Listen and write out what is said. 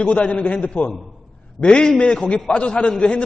들고 다니는 그 핸드폰, 매일매일 거기 빠져 사는 그 핸드폰.